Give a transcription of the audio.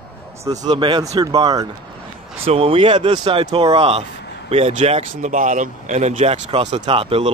So this is a mansard barn. So when we had this side tore off, we had jacks in the bottom and then jacks across the top. They're little.